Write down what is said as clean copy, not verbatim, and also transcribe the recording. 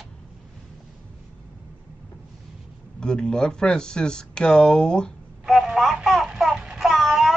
Good luck, Francisco. Good luck, Francisco.